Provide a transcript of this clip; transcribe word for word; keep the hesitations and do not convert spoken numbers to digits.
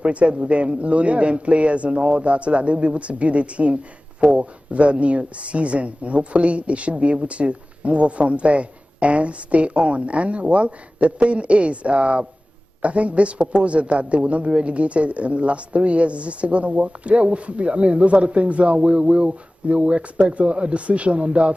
With them, loaning Yeah. them players and all that, so that they'll be able to build a team for the new season. And hopefully they should be able to move up from there and stay on. And, well, the thing is, uh, I think this proposal that they will not be relegated in the last three years, is this still going to work? Yeah, we'll, I mean, those are the things uh, we will we will expect a, a decision on that.